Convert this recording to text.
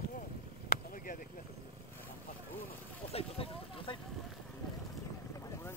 चलो गया देखना।